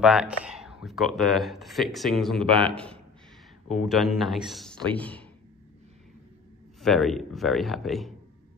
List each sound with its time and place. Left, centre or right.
0.0 s speech: centre
2.4 s speech: centre
2.7 s speech: centre
6.8 s speech: centre